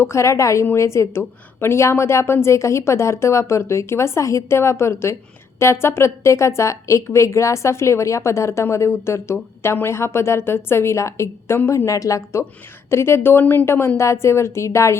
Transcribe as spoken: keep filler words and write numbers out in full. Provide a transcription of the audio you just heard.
तो खरा डाळीमुळेच येतो. पण यामध्ये आपण जे काही पदार्थ वापरतोय किंवा साहित्य वापरतोय त्याचा प्रत्येकाचा एक वेगळा असा फ्लेवर या पदार्थामध्ये उतरतो, त्यामुळे हा पदार्थ चवीला एकदम भन्नाट लागतो. तर इथे दोन मिनटं मंद आचेवरती डाळी.